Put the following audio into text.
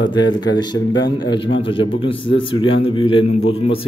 Değerli kardeşlerim, ben Ercüment Hoca. Bugün size Süryani büyülerinin bozulması